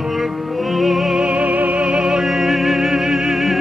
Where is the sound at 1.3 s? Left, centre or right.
Right.